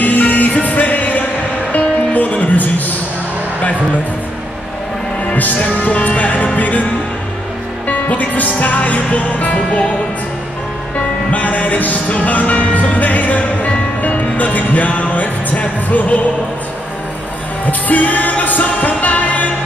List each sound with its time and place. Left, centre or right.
0.0 s music: left
5.3 s music: left
7.8 s music: left
11.2 s music: left
17.6 s music: left